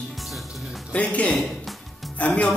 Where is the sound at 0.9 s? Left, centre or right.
Left.